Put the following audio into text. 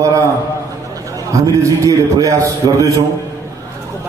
द्वारा हामीले जीटीएले प्रयास गर्दैछौँ।